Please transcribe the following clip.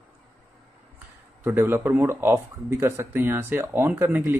तो developer mode of भी कर सकते हैं यहाँ से। ऑन करने के लिए।